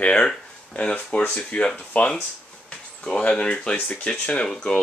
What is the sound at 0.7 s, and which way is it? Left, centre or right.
Speech, left.